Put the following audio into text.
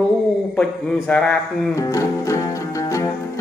ពេជ្រសារ៉ាត់។